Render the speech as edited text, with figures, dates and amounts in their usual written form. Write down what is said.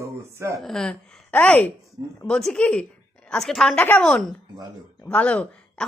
অবস্থা। এই বলছি কি, আজকে ঠান্ডা কেমন? ভালো। ভালো।